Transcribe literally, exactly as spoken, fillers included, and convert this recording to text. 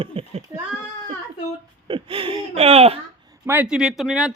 ล่าสุด เออ ไม่จิ้งหรีดตัวนี้นะ